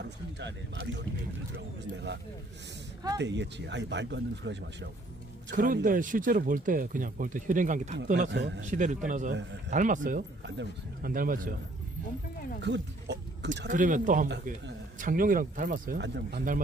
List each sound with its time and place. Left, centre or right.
1.5 s speech: right
3.2 s speech: right
5.5 s speech: right
8.3 s speech: right
8.6 s speech: right
12.6 s a sound: right
13.7 s speech: right